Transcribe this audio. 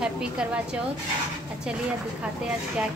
Happy करवा चौथ। चलिए अब दिखाते हैं आज क्या।